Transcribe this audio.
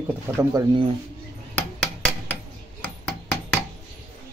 खत्म करनी है।